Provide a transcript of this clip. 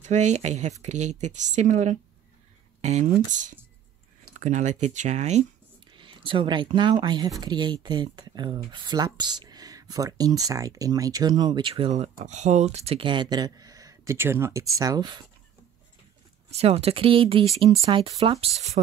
Way I have created similar ends. I'm gonna let it dry. So right now I have created flaps for inside in my journal, which will hold together the journal itself. So to create these inside flaps for